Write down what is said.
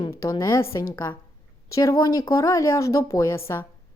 Тонесенька, червоні коралі аж до пояса.